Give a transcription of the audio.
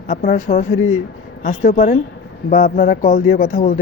আপনারা সরাসরি আসতেও পারেন বা আপনারা কল দিয়ে কথা বলতে।